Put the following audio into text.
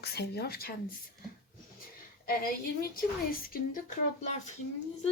Seviyor kendisi. 22 Mayıs günü de Kroplar filmini izledim.